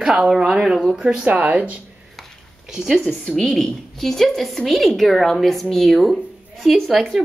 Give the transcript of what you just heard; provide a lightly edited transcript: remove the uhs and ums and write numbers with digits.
Collar on her and a little corsage. She's just a sweetie. She's just a sweetie girl, Miss Mew. She just likes her